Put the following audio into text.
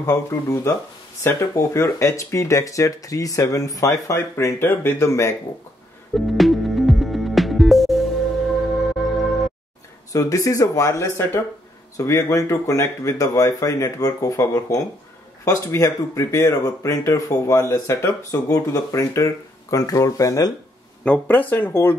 How to do the setup of your HP DeskJet 3755 printer with the MacBook. So this is a wireless setup. So we are going to connect with the Wi-Fi network of our home. First we have to prepare our printer for wireless setup. So go to the printer control panel. Now press and hold